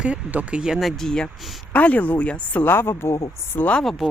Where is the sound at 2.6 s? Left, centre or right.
Left.